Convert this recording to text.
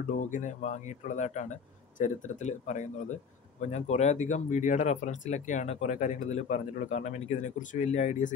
ഡോഗിനെ വാങ്ങിയിട്ടുള്ളതായിട്ടാണ് ചരിത്രത്തിൽ പറയുന്നത്. അപ്പോൾ ഞാൻ കുറേ അധികം വീഡിയോയുടെ റെഫറൻസിലൊക്കെയാണ് കുറേ കാര്യങ്ങൾ ഇതിൽ പറഞ്ഞിട്ടുള്ളത്. കാരണം എനിക്കിതിനെക്കുറിച്ച് വലിയ ഐഡിയാസ്.